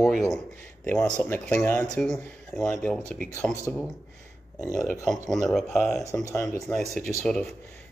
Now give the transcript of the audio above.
They want something to cling on to. They want to be able to be comfortable. And, you know, they're comfortable when they're up high. Sometimes it's nice to just sort of